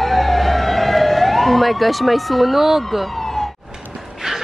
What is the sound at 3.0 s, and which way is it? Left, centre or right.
Emergency vehicle, centre.